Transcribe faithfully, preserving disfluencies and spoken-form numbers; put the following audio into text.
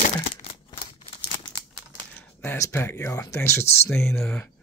Last pack, y'all. Thanks for staying uh,